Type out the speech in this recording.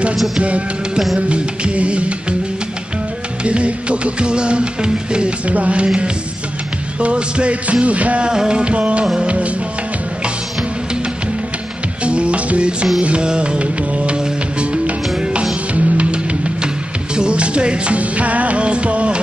Got your blood bamboo cake. It ain't Coca-Cola, it's rice. Oh, straight to hell, boy. Go straight to hell, boy. Go straight to hell, boy.